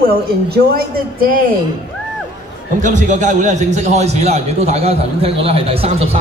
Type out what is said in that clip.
Will enjoy the day. 咁今次個街會咧正式開始啦，亦都大家頭先聽過咧係第33。